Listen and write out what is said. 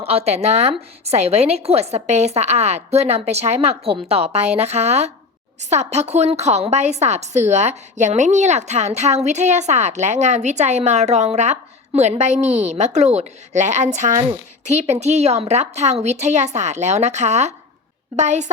เอาแต่น้ำใส่ไว้ในขวดสเปรย์สะอาด เพื่อนำไปใช้หมักผมต่อไปนะคะ สรรพคุณของใบสาบเสือยังไม่มีหลักฐานทางวิทยาศาสตร์ และงานวิจัยมารองรับ เหมือนใบหมี่ มะกรูด และอัญชัน ที่เป็นที่ยอมรับทางวิทยาศาสตร์แล้วนะคะ ใบ